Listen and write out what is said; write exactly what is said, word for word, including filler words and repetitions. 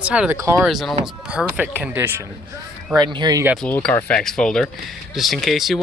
Inside of the car is in almost perfect condition. Right in here you got the little Carfax folder, just in case you